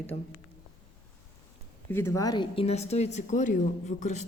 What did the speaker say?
Відвари і настої цикорію використовують.